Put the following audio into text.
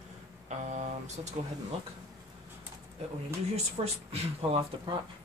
So let's go ahead and look at what we need to do here. So first, pull off the prop.